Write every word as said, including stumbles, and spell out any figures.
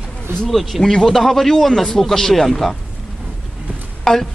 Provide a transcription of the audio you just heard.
Злочин. У него договоренность с Лукашенко. А.